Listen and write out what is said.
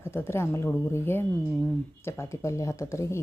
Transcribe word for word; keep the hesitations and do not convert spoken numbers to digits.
ಹತ್ತತ್ರಿ. ಆಮೇಲೆ ಹುಡುಗರಿಗೆ ಚಪಾತಿ ಪಲ್ಯ ಹತ್ತತ್ರಿ.